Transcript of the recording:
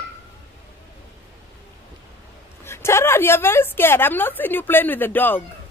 Tyrone, you're very scared. I'm not seeing you playing with the dog.